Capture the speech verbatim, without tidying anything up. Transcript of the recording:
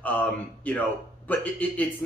Um, you know, but it, it, it's